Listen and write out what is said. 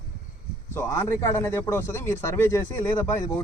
So on record అనేది ఎప్పుడు వస్తుంది? మీరు సర్వే చేసి లేదబ్బా ఇది.